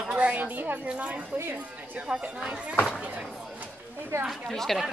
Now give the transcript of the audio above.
Ryan, do you have your knife with you? Your pocket knife? I'm just gonna.